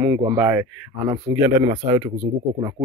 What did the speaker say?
Mungu ambaye anamfungia ndani masaa yote kuzunguka kuna.